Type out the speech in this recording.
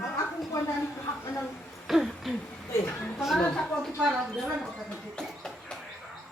Ang akong kuwan na anang Eh, pangalan sa ako para dala na ka.